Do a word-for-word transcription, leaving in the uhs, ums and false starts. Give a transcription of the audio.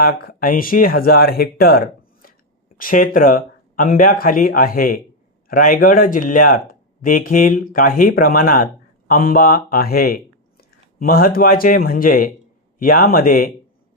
लाख ऐंशी हजार हेक्टर क्षेत्र आंब्याखाली आहे. रायगड जिल्ह्यात देखील काही प्रमाणात आंबा आहे. महत्त्वाचे म्हणजे यामध्ये.